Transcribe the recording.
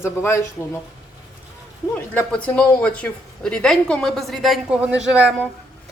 Забиває шлунок. Ну і для поціновувачів ріденько, ми без ріденького не живемо.